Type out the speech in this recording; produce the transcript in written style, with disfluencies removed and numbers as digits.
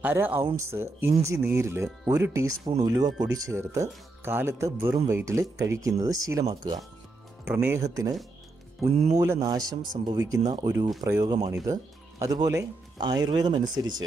അര ഔൺസ് ഇഞ്ചി നീരിൽ 1 ടീസ്പൂൺ ഉലുവ പൊടി ചേർത്ത് കാലത്ത് വെറും വയറ്റിൽ കഴിക്കുന്നത് ശീലമാക്കുക. പ്രമേഹത്തിന് ഉന്മൂലനാശം സംഭവിക്കുന്ന ഒരു പ്രയോഗമാണിത്. അതുപോലെ ആയുർവേദമനുസരിച്ച്